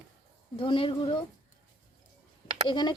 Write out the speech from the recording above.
ধনের গুঁড়ো। এখানে।